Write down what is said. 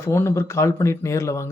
Phone நம்பருக்கு கால் பண்ணிட்டு நேரில் வாங்க.